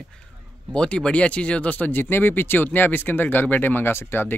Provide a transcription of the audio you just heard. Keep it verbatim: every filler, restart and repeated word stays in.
बहुत ही बढ़िया चीज़ है दोस्तों, जितने भी पीछे उतने आप इसके अंदर घर बैठे मंगा सकते हो। आप देख।